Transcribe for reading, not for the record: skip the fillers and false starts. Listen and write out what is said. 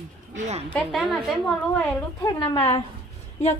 Peb tab mas peb muaj lub theej no mas yog